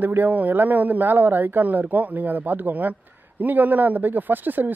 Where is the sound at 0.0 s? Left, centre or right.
Right.